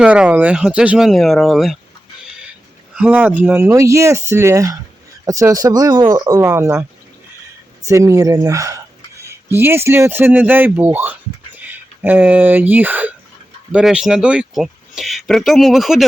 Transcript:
Орали, оце ж вони орали. Ладно, ну если, оце особливо Лана, це Мірина. Если оце, не дай Бог, їх береш на дойку, при тому виходить.